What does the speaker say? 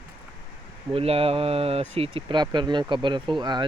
Mula city proper ng Cabanatuan.